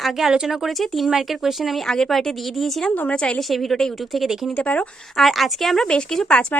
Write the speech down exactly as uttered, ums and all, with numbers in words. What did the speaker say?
আগে আলোচনা করেছি, তিন মার্কের কোয়েশ্চেন আমি আগের পার্টে দিয়ে দিয়েছিলাম, তোমরা চাইলে সেই ভিডিওটা ইউটিউব থেকে দেখে নিতে পারো। আর আজকে আমরা বেশ কিছু পাঁচ।